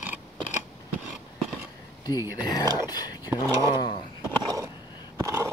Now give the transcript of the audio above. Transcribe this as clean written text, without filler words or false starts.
Dig it out. Come on.